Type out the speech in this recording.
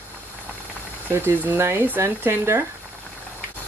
So it is nice and tender.